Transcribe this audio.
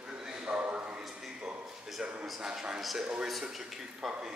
The good thing about working these people is everyone's not trying to say, oh, he's such a cute puppy.